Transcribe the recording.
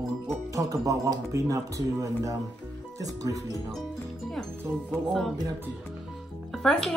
We'll talk about what we've been up to and just briefly, you know. Yeah. So what we've been up to. Firstly,